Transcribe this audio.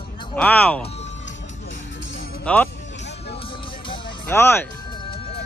Wow. Tốt. Rồi.